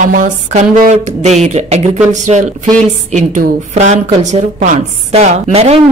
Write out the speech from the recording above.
Farmers convert their agricultural fields into prawn culture ponds. The marine